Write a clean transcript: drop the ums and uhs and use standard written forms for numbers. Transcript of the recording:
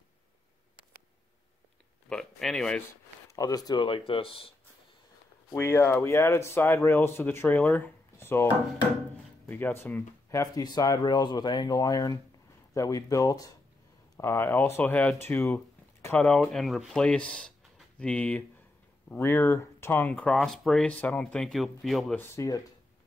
But anyways, I'll just do it like this. We added side rails to the trailer, so we got some hefty side rails with angle iron that we built. I also had to cut out and replace the rear tongue cross brace. I don't think you'll be able to see it.